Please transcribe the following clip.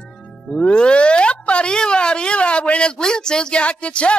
Arriba, arriba, buenas blintzes, געהאקטע.